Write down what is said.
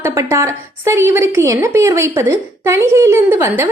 பட்டார். சரி, இவருக்கு என்ன பெயர் வைப்பது? தணிகையிலிருந்து வந்தவர்.